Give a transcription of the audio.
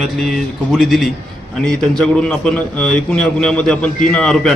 गुन्ह्यातली कबुली दिली आणि त्यांच्याकडून आपण एकूण या गुन्ह्यामध्ये आपण 3 आरोपी.